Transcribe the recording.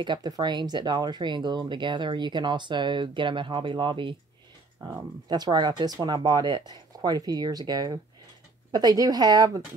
Pick up the frames at Dollar Tree and glue them together. You can also get them at Hobby Lobby. That's where I got this one. I bought it quite a few years ago. But they do have